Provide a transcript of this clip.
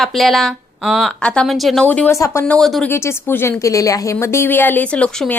आपल्याला आता म्हणजे 9 दिवस आपण नवदुर्गेचेच पूजन केलेले आहे. मग देवी आलीच, लक्ष्मी.